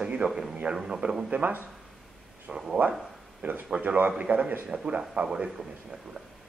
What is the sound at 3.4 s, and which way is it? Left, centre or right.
Speech, right.